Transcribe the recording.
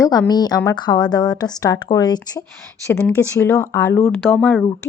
আমি আমার খাওয়া দাওয়াটা স্টার্ট করে দিচ্ছি। সেদিনকে ছিল আলুর দম আর রুটি।